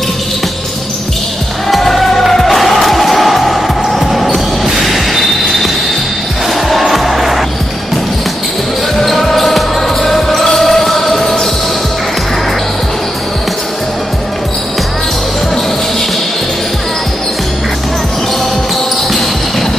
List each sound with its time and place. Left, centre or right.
1.7 s music: centre
4.0 s basketball bounce: centre
4.8 s a sound: centre
6.9 s music: centre
9.0 s basketball bounce: centre